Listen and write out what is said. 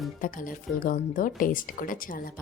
ఎంత కలర్ఫుల్గా ఉందో, టేస్ట్ కూడా చాలా.